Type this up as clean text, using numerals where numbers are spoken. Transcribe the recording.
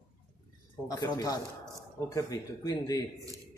affrontare. Ho capito, quindi.